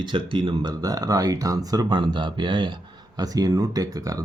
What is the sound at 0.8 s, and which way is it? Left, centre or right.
Speech, right.